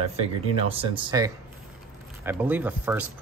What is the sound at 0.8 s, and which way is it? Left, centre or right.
Speech, centre.